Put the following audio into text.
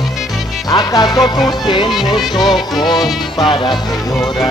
¿Acaso tú tienes ojos para llorar?